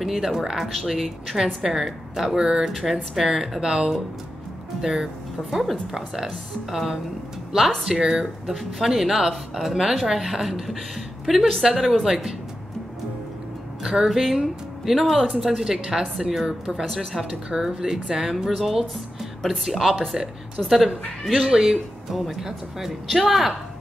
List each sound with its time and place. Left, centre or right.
0.0 s speech: centre
2.4 s speech: centre
2.7 s speech: centre
13.8 s speech: centre
16.9 s speech: centre
17.2 s speech: centre